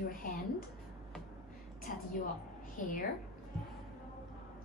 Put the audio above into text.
Your hand, touch your hair.